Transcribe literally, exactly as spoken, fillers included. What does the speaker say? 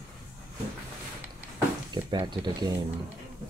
Get back to the game.